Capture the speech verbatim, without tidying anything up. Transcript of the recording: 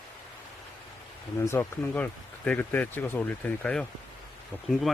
보면서 크는 걸 그때그때 찍어서 올릴 테니까요. 뭐 궁금한